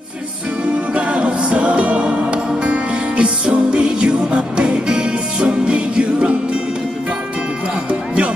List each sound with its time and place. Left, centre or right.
0.9 s music: right
7.9 s music: right